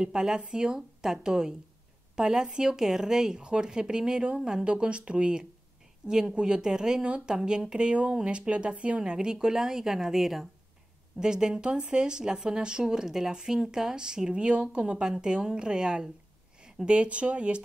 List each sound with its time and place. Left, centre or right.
0.0 s speech: centre
4.4 s speech: centre
4.6 s speech: right